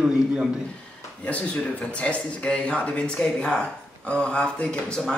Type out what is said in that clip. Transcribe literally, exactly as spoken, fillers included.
Du egentlig om det? Jeg synes jo, det er fantastisk, at I har det venskab, I har, og har haft det igennem så mange.